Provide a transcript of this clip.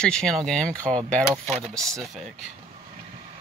Channel game called Battle for the Pacific.